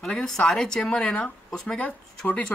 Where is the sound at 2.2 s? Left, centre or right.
Left.